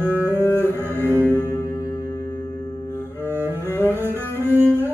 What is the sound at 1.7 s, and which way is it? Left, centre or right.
Music, left.